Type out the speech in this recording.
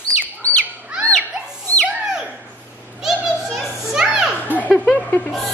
Oh, it's shark! Baby shark!